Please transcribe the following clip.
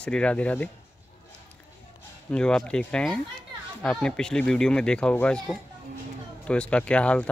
श्री राधे राधे। जो आप देख रहे हैं, आपने पिछली वीडियो में देखा होगा इसको, तो इसका क्या हाल था।